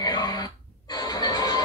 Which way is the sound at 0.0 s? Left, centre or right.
Left.